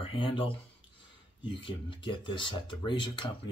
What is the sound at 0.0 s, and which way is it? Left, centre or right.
Speech, left.